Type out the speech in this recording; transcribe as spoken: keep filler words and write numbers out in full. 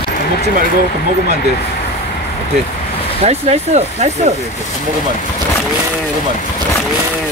겁먹지 말고 겁먹으면 안 돼. 오케이. Nice, nice, nice. 오케이, 오케이. 겁먹으면 안 돼. 먹으면 안 돼.